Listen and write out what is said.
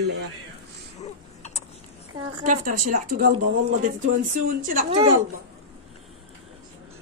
كيف ترى شلعتوا قلبه والله، دا تتونسون، شلعتوا قلبه.